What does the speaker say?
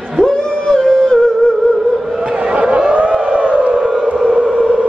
Woo!